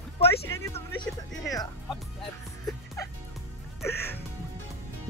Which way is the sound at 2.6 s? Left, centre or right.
Centre.